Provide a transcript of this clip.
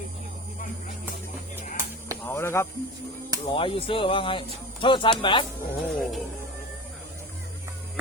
เอาแล้วครับ ร้อยยูเซอร์ว่าไงเชิดซันแบ็กโอ้โห